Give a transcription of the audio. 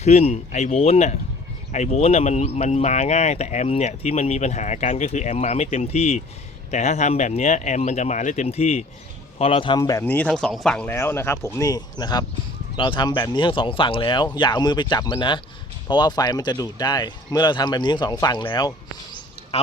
ขึ้นไอโวลต์น่ะ ไอโวลต์น่ะมันมาง่ายแต่แอมป์เนี่ยที่มันมีปัญหากันก็คือแอมป์มาไม่เต็มที่ แต่ถ้าทำแบบนี้แอมป์มันจะมาได้เต็มที่ พอเราทำแบบนี้ทั้งสองฝั่งแล้วนะครับ ผมนี่นะครับ เราทำแบบนี้ทั้งสองฝั่งแล้ว อย่าเอามือไปจับมันนะ เพราะว่าไฟมันจะดูดได้ เมื่อเราทำแบบนี้ทั้งสองฝั่งแล้ว